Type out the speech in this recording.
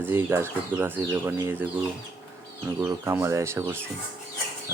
যে ঘাস ক্ষেতগুলো আছে এটা বানিয়ে যে গরু, মানে গরুর কামারে এসে পড়ছি।